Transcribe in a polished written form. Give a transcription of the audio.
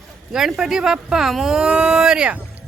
Ganpati Bappa Morya.